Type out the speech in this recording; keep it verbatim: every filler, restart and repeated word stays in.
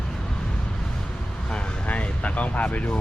อ่าเดี๋ยวให้ตากล้องพาไปดู